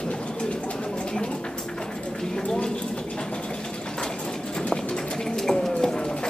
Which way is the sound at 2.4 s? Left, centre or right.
Left.